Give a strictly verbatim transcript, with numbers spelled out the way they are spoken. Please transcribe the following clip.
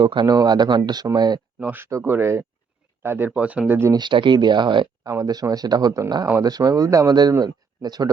ওখানেও আধা ঘন্টা সময় নষ্ট করে তাদের পছন্দের জিনিসটাকেই দেওয়া হয়। আমাদের সময় সেটা হতো না। আমাদের সময় বলতে আমাদের মানে ছোটো।